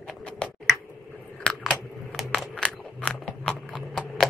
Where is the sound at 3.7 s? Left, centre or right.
Centre.